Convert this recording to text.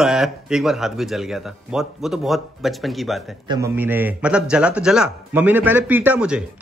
एक बार हाथ भी जल गया था बहुत, वो तो बहुत बचपन की बात है। तो मम्मी ने, मतलब जला तो जला, मम्मी ने पहले पीटा मुझे।